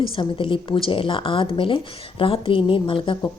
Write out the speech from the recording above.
ಈ ಸಮಯದಲ್ಲಿ ಪೂಜೆ ಎಲ್ಲ ಆದಮೇಲೆ ರಾತ್ರಿ ಇನ್ನೇನು ಮಲ್ಗಕ್ಕೆ.